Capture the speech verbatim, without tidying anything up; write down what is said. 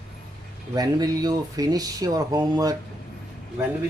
When will you finish your homework? When will